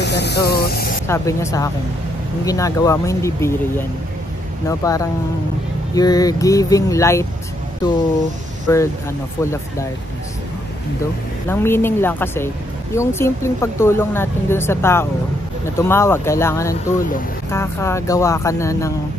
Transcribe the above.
Ganito, sabi niya sa akin, yung ginagawa mo hindi biro yan. No, parang you're giving light to world full of darkness. Do? Lang meaning lang kasi, yung simpleng pagtulong natin dun sa tao na tumawag, kailangan ng tulong, kakagawa ka na ng